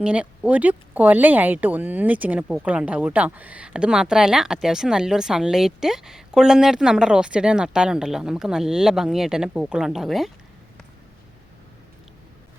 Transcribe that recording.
ഇങ്ങനെ ഒരു കൊലയായിട്ട് ഒന്നിച്ചിങ്ങനെ പൂക്കളുണ്ടാവും കേട്ടോ. അത് മാത്രമല്ല, അത്യാവശ്യം നല്ലൊരു സൺലൈറ്റ് കൊള്ളുന്നിടത്ത് നമ്മുടെ റോസ് ചെടിയെ നട്ടാലുണ്ടല്ലോ, നമുക്ക് നല്ല ഭംഗിയായിട്ട് തന്നെ പൂക്കളുണ്ടാവുമേ.